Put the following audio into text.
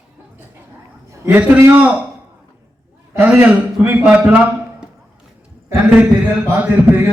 எத்தனையோ கதைகள் கும்மி பாட்டெல்லாம் கண்டிருப்பீர்கள், பார்த்திருப்பீர்கள்.